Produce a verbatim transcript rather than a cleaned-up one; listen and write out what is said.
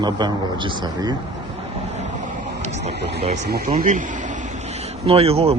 На B M W G серії. Ось так виглядає сам автомобіль. Ну а його ви